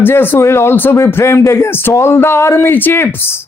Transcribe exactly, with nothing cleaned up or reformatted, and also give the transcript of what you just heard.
Charges will also be framed against all the army chiefs.